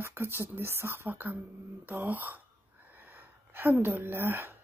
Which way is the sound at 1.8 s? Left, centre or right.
Right.